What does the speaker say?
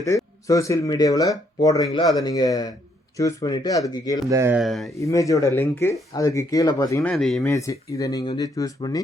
Social மீடியாவில் போடுறீங்களோ அதை நீங்கள் சூஸ் பண்ணிவிட்டு அதுக்கு கீழே இந்த இமேஜோட லிங்க்கு, அதுக்கு கீழே பார்த்தீங்கன்னா இந்த இமேஜ், இதை நீங்கள் வந்து சூஸ் பண்ணி.